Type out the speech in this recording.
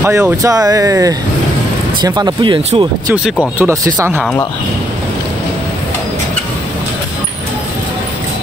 还有在前方的不远处就是广州的13行了。